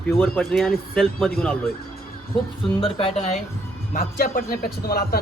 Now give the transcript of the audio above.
Pure Paithani आणि सेल्फमध्ये घेऊन आलोय. खूप सुंदर पॅटर्न आहे. मागच्या पैठणीपेक्षा तुम्हाला आता.